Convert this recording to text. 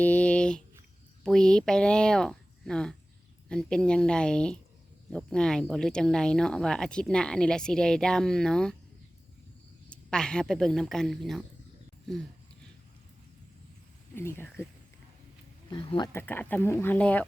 ปุ๋ยไปแล้วเนาะ มันเป็นยังไง ลกง่ายบ่หรือจังใดเนาะ ว่าอาทิตย์หน้านี่แหละสิได้ดำเนาะ ไปหาไปเบิ่งนำกันพี่น้อง อันนี้ก็คือ มาฮอดตะกะตะมุเฮาแล้ว